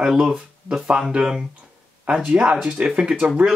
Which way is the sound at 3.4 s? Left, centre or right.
Right.